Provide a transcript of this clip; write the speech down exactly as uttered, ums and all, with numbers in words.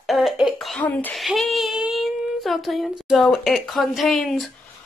Uh, it contains, I'll tell you. So it contains.